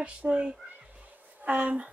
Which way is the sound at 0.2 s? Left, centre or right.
Right.